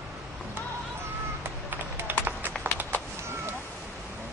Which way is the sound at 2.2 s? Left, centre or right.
Right.